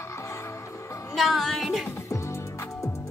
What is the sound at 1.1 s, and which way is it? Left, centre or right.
Speech, centre.